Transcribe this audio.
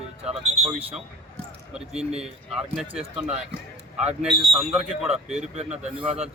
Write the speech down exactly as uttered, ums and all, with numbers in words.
చాలా గొప్ప విషయం. మరి దీన్ని ఆర్గనైజ్ చేస్తున్న ఆర్గనైజర్స్ అందరికీ కూడా పేరు పేరున ధన్యవాదాలు.